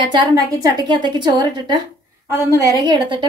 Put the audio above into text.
അച്ചാറുണ്ടാക്കി ചട്ടിക്കകത്തേക്ക് ചോറിട്ടിട്ട് അതൊന്ന് വിരകി എടുത്തിട്ട്.